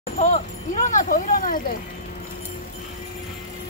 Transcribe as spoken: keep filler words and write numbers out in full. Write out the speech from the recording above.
더 일어나, 더 일어나야 돼.